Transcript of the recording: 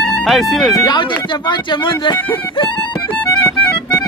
Hai, ține, zi. Ia uite, Ștefan, ce mândră!